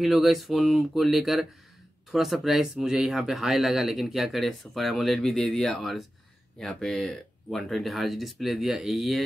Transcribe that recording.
Feel होगा इस phone को लेकर। थोड़ा सा प्राइस मुझे यहाँ पे हाई लगा, लेकिन क्या करें, सुपर एमोलेड भी दे दिया और यहाँ पे 120 हर्ट्ज डिस्प्ले दिया, यही है।